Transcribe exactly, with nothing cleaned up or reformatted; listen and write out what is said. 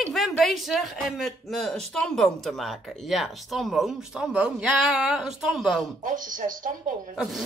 Ik ben bezig en met mijn stamboom te maken. Ja, stamboom, stamboom, ja, een stamboom. Oh, ze zijn stambomen.